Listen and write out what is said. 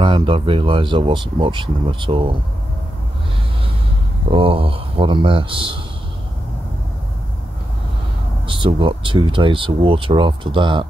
Round, I realised I wasn't watching them at all. Oh, what a mess. Still got 2 days of water after that.